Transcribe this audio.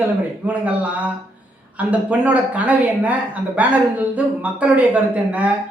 தலைமுறை இவனுங்கெல்லாம் அந்த பெண்ணோட கனவு என்ன, அந்த பேனர் இருந்து மக்களுடைய கருத்து என்ன?